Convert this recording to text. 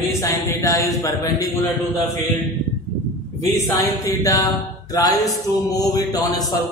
V sin theta is perpendicular to the field. V sin theta tries to move it on a